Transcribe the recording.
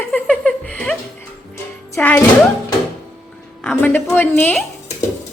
ചാരു, അമ്മന്റെ പൊന്നെ.